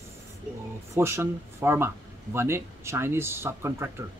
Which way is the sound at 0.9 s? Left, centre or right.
Centre.